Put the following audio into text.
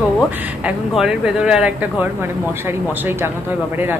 এখন ঘরের ভেতরে আর একটা ঘর, মানে মশারি টাঙাতে হয় বাবারে।